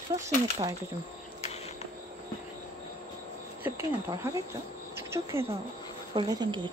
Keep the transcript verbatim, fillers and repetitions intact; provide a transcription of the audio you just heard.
추웠으니까 이제 좀 습기는 덜 하겠죠? 축축해서 벌레 생기기.